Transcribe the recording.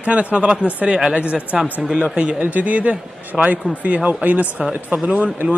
كانت نظرتنا السريعة على أجهزة سامسونج اللوحية الجديدة، إيش رأيكم فيها وأي نسخة تفضلون؟